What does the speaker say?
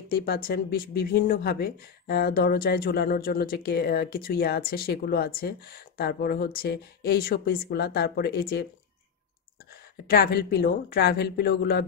দেখতেই পাচ্ছেন বিভিন্নভাবে দরজায় ঝোলানোর জন্য যে কিছু ইয়া আছে সেগুলো আছে। তারপরে হচ্ছে এই শোপিসগুলা, তারপরে এই যে ট্রাভেল পিলোগুলো।